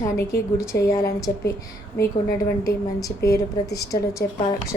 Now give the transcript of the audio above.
గురి చేయాలని చెప్పి మీకున్నటువంటి మంచి పేరు ప్రతిష్టలు చెప్ప.